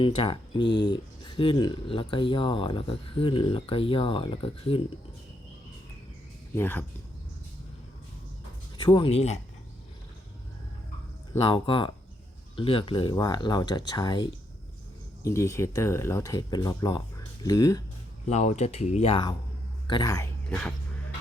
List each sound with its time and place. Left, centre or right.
0.0 s speech: left
6.6 s speech: centre
8.8 s speech: centre
11.4 s speech: left
18.3 s speech: left; by 20.7 s centre